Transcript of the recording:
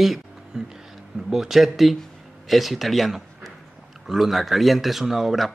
Y Boschetti es italiano. Luna Caliente es una obra.